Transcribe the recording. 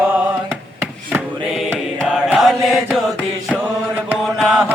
সুরের আড়ালে যদি সুর বোনা।